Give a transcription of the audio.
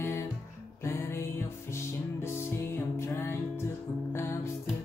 Plenty of fish in the sea, I'm trying to hook up, still.